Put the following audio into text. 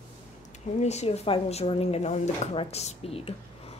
Let me see if I was running it on the correct speed.